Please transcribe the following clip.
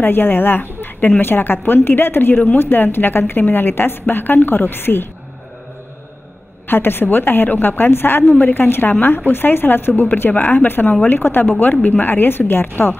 Merajalela, dan masyarakat pun tidak terjerumus dalam tindakan kriminalitas bahkan korupsi. Hal tersebut Ahyar ungkapkan saat memberikan ceramah usai salat subuh berjamaah bersama Wali Kota Bogor Bima Arya Sugiarto.